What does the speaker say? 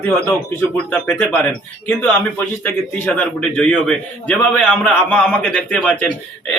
হয়তো কিছু ভোটটা পেতে পারেন, কিন্তু আমি 25 থেকে 30 হাজার ভোটে জয়ী হবে। যেভাবে আমাকে দেখতে পাচ্ছেন।